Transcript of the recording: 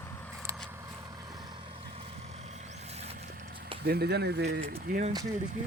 దీని డిజైన్ ఇది ఈ నుంచి ఇడికి.